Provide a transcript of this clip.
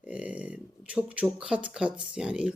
Çok çok kat kat yani ilk.